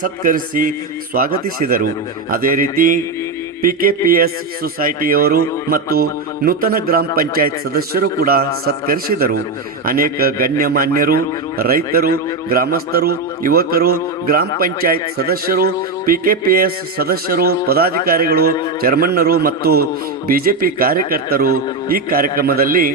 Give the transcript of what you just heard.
ಸತ್ಕರಿಸಿ ಸ್ವಾಗತಿಸಿದರು. ಅದೇ ರೀತಿ ಪಿಕೆಪಿಎಸ್ ಸೊಸೈಟಿಯವರು ಮತ್ತು ನೂತನ ಗ್ರಾಮ ಪಂಚಾಯತ್ ಸದಸ್ಯರು ಕೂಡ ಸತ್ಕರಿಸಿದರು. ಅನೇಕ ಗಣ್ಯಮಾನ್ಯರು, ರೈತರು, ಗ್ರಾಮಸ್ಥರು, ಯುವಕರು, ಗ್ರಾಮ ಪಂಚಾಯತ್ ಸದಸ್ಯರು, ಪಿಕೆಪಿಎಸ್ ಸದಸ್ಯರು, ಪದಾಧಿಕಾರಿಗಳು, ಚೇರ್ಮನ್ನರು ಮತ್ತು ಬಿಜೆಪಿ ಕಾರ್ಯಕರ್ತರು ಈ ಕಾರ್ಯಕ್ರಮದಲ್ಲಿ.